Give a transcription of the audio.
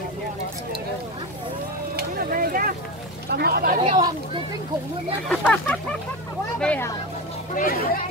Về hả? Về hả?